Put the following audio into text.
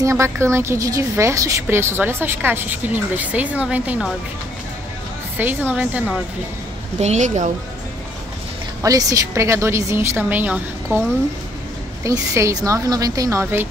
Bacana aqui de diversos preços. Olha essas caixas que lindas, 6,99. 6,99. Bem legal. Olha esses pregadorzinhos também, ó, com... Tem 6, 9,99. Aí.